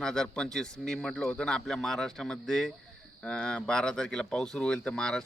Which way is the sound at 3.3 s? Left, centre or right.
Centre.